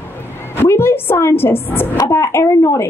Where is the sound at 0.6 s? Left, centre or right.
Left.